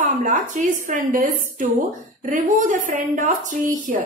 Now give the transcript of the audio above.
Formula, 3's friend is 2. Remove the friend of 3 here.